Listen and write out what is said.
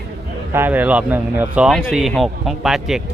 ทายไปรอบหนึ่งเหนือ246ของปาเจก